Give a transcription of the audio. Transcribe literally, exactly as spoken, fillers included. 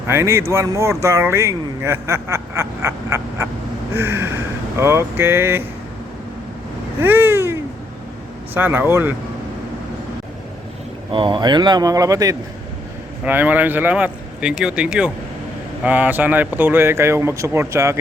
I need one more, darling. Okay. Hey. Sana all. Oh, ayun lang, mga kalapatid. Maraming maraming salamat. Thank you, thank you. Ah, sana ay patuloy ay kayong mag-support sa akin.